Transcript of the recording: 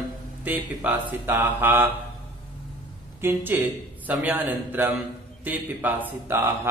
ते पिपासिताः। किञ्चित् समयानन्तरं ते पिपासिताः।